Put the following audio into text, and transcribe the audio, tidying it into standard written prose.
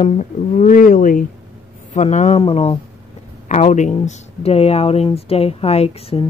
Really phenomenal outings, day hikes, and